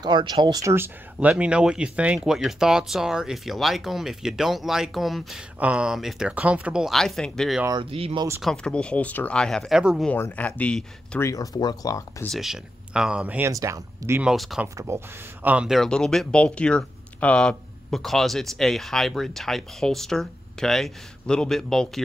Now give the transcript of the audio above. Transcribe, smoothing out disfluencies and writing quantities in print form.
BlackArch holsters. Let me know what you think, what your thoughts are, if you like them, if you don't like them, if they're comfortable. I think they are the most comfortable holster I have ever worn at the 3 or 4 o'clock position. Hands down, the most comfortable. They're a little bit bulkier because it's a hybrid type holster, okay? A little bit bulkier.